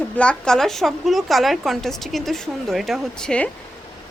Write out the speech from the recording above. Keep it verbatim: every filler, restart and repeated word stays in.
Black colour, সবগুলো colour কন্ট্রাস্টই কিন্তু সুন্দর। এটা হচ্ছে।